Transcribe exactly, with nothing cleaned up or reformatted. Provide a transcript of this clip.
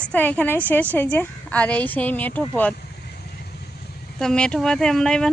রাস্তা এখানেই শেষ, এই যে, আর এই সেই মেঠো পথ। তো মেঠো পথে আমরা এবার।